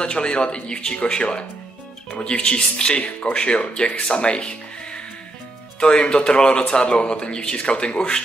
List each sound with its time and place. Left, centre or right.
0.0 s speech: left